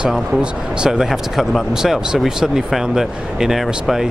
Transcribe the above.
Samples, so they have to cut them up themselves. So we've suddenly found that in aerospace,